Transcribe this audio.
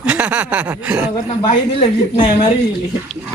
বাহি দিলে বিট নাই মারি।